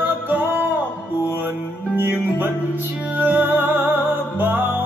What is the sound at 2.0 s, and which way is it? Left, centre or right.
Music, right.